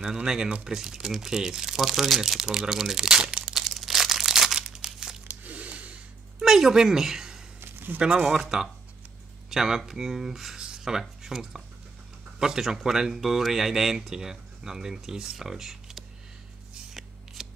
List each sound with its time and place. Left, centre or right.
0.2 s speech: centre
3.4 s crumpling: centre
5.3 s a sound: right
6.4 s a woman's voice: centre
10.6 s a sound: centre
12.4 s speech: centre
16.9 s scissors: centre